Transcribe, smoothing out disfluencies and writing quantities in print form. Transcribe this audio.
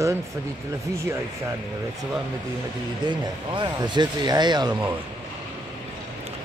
Van die televisie-oetzendinge, wits se waal, mit die dinger. Oh jao. Dao zitte die hei allemaol.